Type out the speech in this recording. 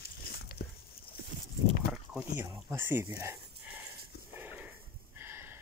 Porco Dio, ma possibile?